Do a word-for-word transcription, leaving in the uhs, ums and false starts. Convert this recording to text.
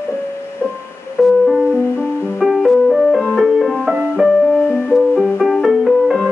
(no speech)